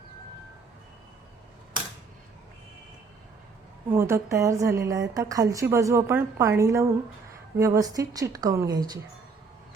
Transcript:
मोदक तयार झालेला आहे. आता खालची बाजू आपण पाणी लावून व्यवस्थित चिटकवून घ्यायची.